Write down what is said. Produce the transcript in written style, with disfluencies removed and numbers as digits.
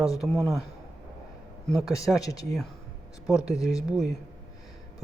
То можна накосячить і спортить різьбу. І